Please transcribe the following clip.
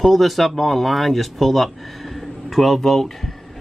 Pull this up online, just pull up 12 volt.